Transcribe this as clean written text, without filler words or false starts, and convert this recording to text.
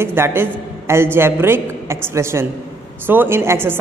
That is algebraic expression. So in exercise